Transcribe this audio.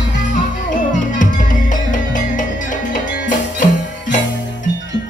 (no speech)